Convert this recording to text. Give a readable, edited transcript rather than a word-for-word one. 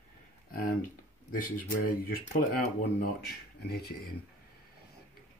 And this is where you just pull it out one notch and hit it in.